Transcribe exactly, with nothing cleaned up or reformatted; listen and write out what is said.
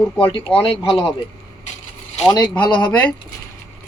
Quality অনেক ভালো হবে, অনেক ভালো হবে।